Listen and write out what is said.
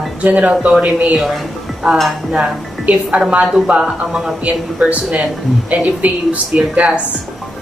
General Torre, Mayor, na if armado ba ang mga PNP personnel and if they use tear gas.